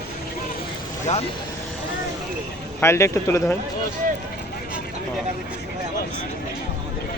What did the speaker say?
ফাইলটা একটু তুলে ধরেন।